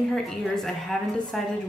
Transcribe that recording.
Her ears, I haven't decided